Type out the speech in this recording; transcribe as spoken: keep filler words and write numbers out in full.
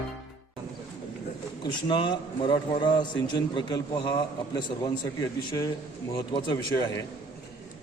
कृष्णा मराठवाडा सिंचन प्रकल्प हा आपल्या सर्वांसाठी अतिशय महत्त्वाचा विषय आहे.